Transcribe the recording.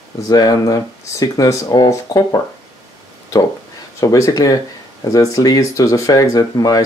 than thickness of copper top. So basically that leads to the fact that my